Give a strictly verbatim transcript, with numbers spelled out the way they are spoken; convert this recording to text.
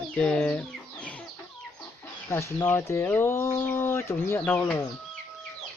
Chế ta xin nói chế ô chúng nhẹ đâu rồi.